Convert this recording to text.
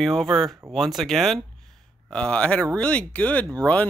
Me over once again. I had a really good run.